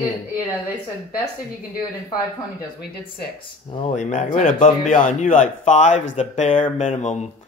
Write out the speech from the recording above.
You know, they said best if you can do it in 5 ponytails. We did 6. Holy mackerel. We went above and beyond. You like 5 is the bare minimum.